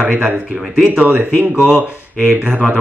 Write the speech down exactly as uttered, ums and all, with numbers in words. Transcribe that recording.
Carrerita de diez kilometritos, de cinco, eh, empieza a tomar.